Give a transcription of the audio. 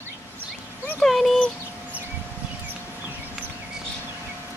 Hi, Tiny.